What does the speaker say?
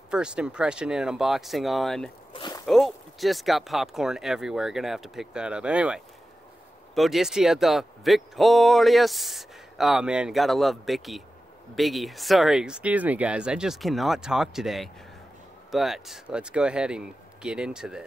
First impression and unboxing on. Oh, just got popcorn everywhere. Gonna have to pick that up. Anyway, Boadicea the Victorious. Oh man, gotta love Biggie. Sorry, excuse me guys. I just cannot talk today. But let's go ahead and get into this.